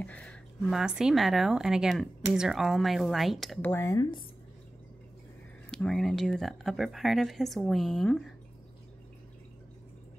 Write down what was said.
Mossy Meadow, and again, these are all my light blends. And we're gonna do the upper part of his wing.